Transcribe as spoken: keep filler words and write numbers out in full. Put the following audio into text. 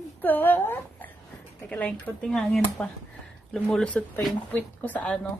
Teka lang, konting hangin pa. Lumulusot pa yung puwit ko sa ano.